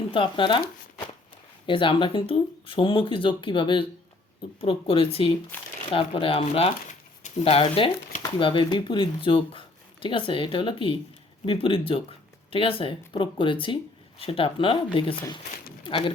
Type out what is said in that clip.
কিন্তু আপনারা এই যে আমরা কিন্তু সম্মুখী যোগ কীভাবে প্রয়োগ করেছি, তারপরে আমরা ডায়োডে কীভাবে বিপরীত যোগ, ঠিক আছে, এটা হলো কি বিপরীত যোগ, ঠিক আছে, প্রয়োগ করেছি, সেটা আপনারা দেখেছেন আগের।